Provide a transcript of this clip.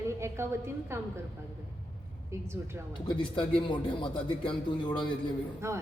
आनी एका वतीन काम करपाक जाय, एकजूट रावन. तुका दिसता की मोठ्या मताधिक्यान तूं निवडून येतलें बी? हय.